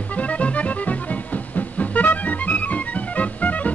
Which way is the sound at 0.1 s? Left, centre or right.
Left.